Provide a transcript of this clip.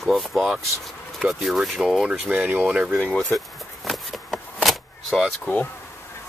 Glove box. It's got the original owner's manual and everything with it. So that's cool.